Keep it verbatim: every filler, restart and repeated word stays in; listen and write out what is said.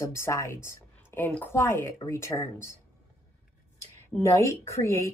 Subsides and quiet returns. Night creates.